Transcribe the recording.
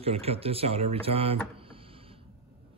Going to cut this out every time.